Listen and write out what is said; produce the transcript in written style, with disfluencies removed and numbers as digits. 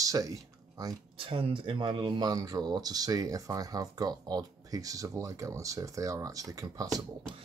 See, I tend in my little man drawer to see if I have got odd pieces of Lego and see if they are actually compatible.